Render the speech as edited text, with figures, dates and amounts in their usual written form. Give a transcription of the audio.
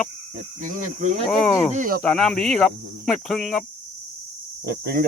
เม็ดกลึงเม็ดกลึงไม่ โอ้ ดีครับ ตาน้ำดีครับเม็ดครึ่งครับ เม็ดกลึง